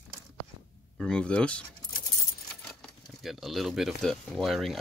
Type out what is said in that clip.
Remove those. And get a little bit of the wiring